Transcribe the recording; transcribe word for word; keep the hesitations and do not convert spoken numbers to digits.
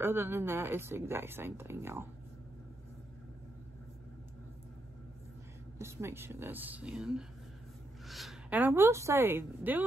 Other than that, it's the exact same thing, y'all. Just make sure that's in. And I will say,